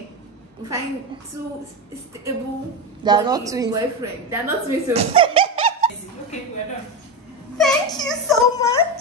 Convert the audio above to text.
We find two stable. They are not twins. Boyfriend. They are not twins. Okay, we are done. Thank you so much.